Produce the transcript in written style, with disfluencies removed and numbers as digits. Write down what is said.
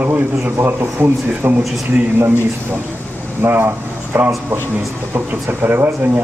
Делегує дуже багато функцій, в тому числі і на місто, на транспорт міста. Тобто це перевезення.